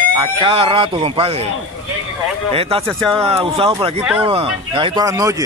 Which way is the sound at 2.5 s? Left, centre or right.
Centre.